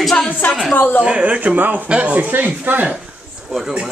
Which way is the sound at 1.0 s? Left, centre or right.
Right.